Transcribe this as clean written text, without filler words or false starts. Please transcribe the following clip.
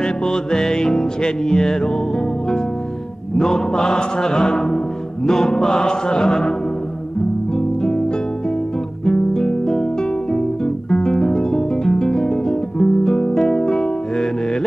Cuerpo de ingenieros no pasarán, no pasarán. En el